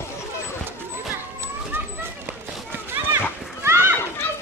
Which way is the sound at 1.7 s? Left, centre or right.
Right.